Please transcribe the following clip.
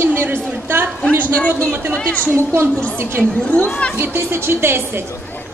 Результат у міжнародному математичному конкурсі «Кенгуру 2010».